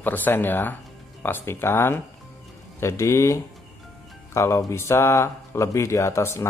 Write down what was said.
ya, pastikan. Jadi kalau bisa lebih di atas.